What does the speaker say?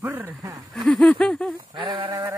Ber.